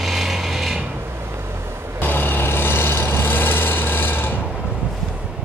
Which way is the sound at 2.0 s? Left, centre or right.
Left.